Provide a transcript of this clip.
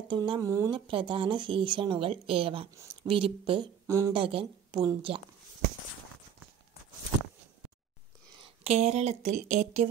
നടത്തുന്ന മൂന്ന് പ്രധാന സീസണുകൾ ഏവ? വിരിപ്പ്, മുണ്ടകൻ, പുഞ്ച. കേരളത്തിൽ ഏറ്റവും.